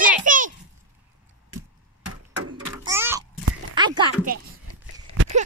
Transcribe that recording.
I got this.